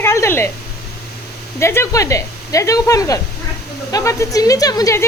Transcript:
ଗାଳି ଦେଲେ। ଜେଜେକୁ କହିଦେ, ଜେଜେକୁ ଫୋନ କର। ତ ମତେ ଚିହ୍ନିଛ? ମୁଁ ଜେଜେ।